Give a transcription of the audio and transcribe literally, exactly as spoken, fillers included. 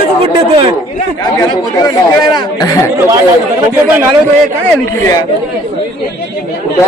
कुठे? काय?